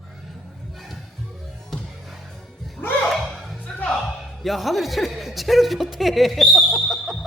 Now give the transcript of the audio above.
야, 하늘이 체력 좋대.